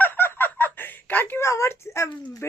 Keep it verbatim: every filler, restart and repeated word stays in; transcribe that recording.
কাকিমা আমার।